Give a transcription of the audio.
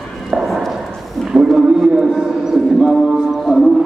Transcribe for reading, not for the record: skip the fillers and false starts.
Buenos días, estimados alumnos.